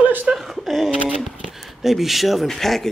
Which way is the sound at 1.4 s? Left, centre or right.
Centre.